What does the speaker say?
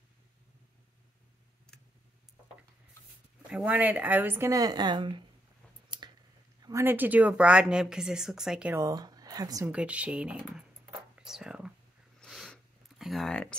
I wanted to do a broad nib because this looks like it'll have some good shading. So I got